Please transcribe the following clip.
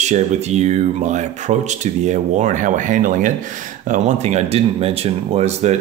Shared with you my approach to the air war and how we're handling it. One thing I didn't mention was that